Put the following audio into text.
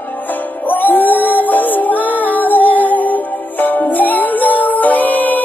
When love was wilder than the wind.